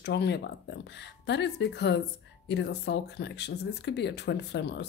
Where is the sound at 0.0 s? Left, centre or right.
Left.